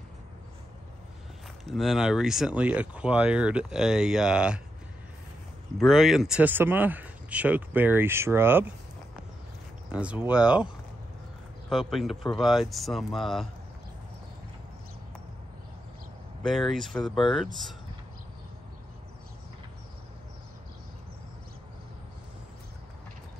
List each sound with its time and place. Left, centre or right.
1.6 s speech: centre
5.8 s speech: centre
9.8 s speech: centre
11.7 s speech: centre
16.4 s speech: centre